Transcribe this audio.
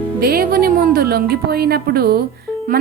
దేవుని ముందు లొంగిపోయినప్పుడు.